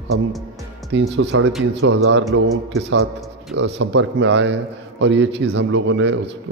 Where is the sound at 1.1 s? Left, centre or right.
Right.